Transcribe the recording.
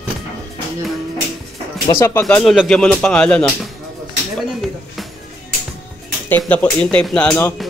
Ganyan ang Basta pag ano, lagyan mo ng pangalan ah. Tapos, meron yan dito. Tape na po, yung tape na ano.